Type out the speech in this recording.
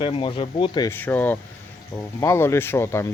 Це може бути, що мало ли що там.